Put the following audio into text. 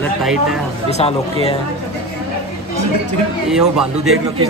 Tight है, विशाल okay है। ये वो भालू देख लो।